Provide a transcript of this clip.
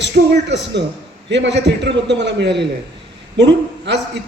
Extrovert असणं हे माझ्या थिएटरमधनं मला मिळालेलं आहे. म्हणून आज.